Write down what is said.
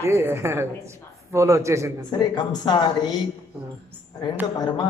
ఫోలో వచ్చేసింది. సరే, కంసారి రెండు.